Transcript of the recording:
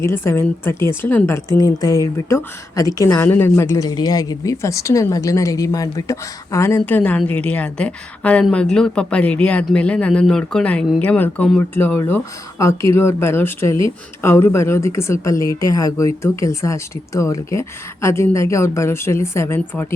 7:30 ಅಷ್ಟರಲ್ಲಿ ನಾನು ಬರ್ತೀನಿ ಅಂತ ಹೇಳ್ಬಿಟ್ಟು, ಅದಕ್ಕೆ ನಾನು ನನ್ನ ಮಗಳು ರೆಡಿ ಆಗಿದ್ವಿ. ಫಸ್ಟು ನನ್ನ ಮಗಳನ್ನ ರೆಡಿ ಮಾಡಿಬಿಟ್ಟು ಆನಂತರ ನಾನು ರೆಡಿ ಆದೆ. ನನ್ನ ಮಗಳು ಪಾಪ ರೆಡಿ ಆದಮೇಲೆ ನನ್ನನ್ನು ನೋಡ್ಕೊಂಡು ಹಂಗೆ ಮಲ್ಕೊಂಬಿಟ್ಲು ಅವಳು. ಕಿರು ಅವ್ರು ಬರೋಷ್ಟರಲ್ಲಿ, ಅವರು ಬರೋದಕ್ಕೆ ಸ್ವಲ್ಪ ಲೇಟೇ ಆಗೋಯ್ತು, ಕೆಲಸ ಅಷ್ಟಿತ್ತು ಅವ್ರಿಗೆ. ಅದರಿಂದಾಗಿ ಅವ್ರು ಬರೋಷ್ಟರಲ್ಲಿ 7:40.